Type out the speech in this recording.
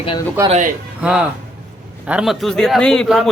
ठिकाणी दुकान आहे. हा, अरे मग तूच देत नाही.